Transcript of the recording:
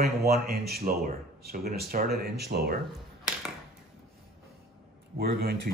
Going 1 inch lower. So we're going to start an inch lower. We're going to